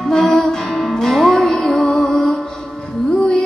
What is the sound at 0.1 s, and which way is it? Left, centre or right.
Music, centre.